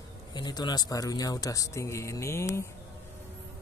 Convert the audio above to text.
Ini tunas barunya udah setinggi ini.